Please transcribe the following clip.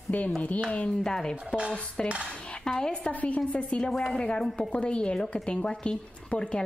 De merienda, de postre. A esta, fíjense, sí le voy a agregar un poco de hielo que tengo aquí, porque